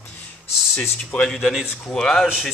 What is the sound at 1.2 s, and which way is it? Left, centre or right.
Speech, centre.